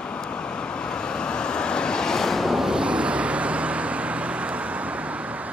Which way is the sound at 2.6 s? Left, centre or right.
Right.